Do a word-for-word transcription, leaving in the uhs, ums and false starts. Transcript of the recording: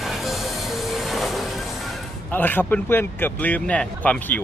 เอาละครับเพื่อนๆเกือบลืมแน่ความหิว